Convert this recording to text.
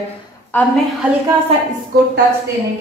अब मैं हल्का सा इसको टच देने।